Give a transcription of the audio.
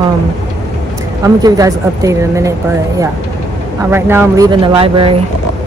I'm gonna give you guys an update in a minute, but yeah. Right now I'm leaving the library.